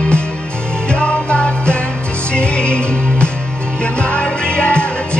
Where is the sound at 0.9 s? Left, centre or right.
Left.